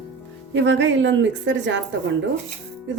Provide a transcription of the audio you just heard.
ಇವಾಗ ಇಲ್ಲೊಂದು mixer jar ತೊಗೊಂಡು.